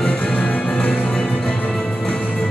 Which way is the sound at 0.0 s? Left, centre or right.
Left.